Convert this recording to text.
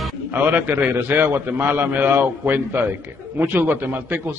Ahora que regresé a Guatemala me he dado cuenta de que muchos guatemaltecos